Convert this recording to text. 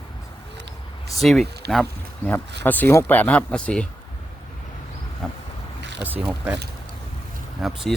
ซีวิกนะครับนี่ครับภาษี68นะครับภาษี ครับ ภาษี68นะครับสี